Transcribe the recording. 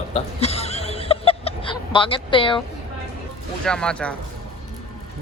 망했대요. 오자마자.